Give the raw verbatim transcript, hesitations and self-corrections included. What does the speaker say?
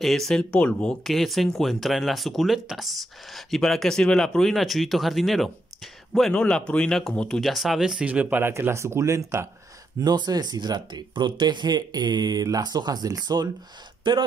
Es el polvo que se encuentra en las suculentas. ¿Y para qué sirve la pruina, Chuyito jardinero? Bueno, la pruina, como tú ya sabes, sirve para que la suculenta no se deshidrate, protege eh, las hojas del sol, pero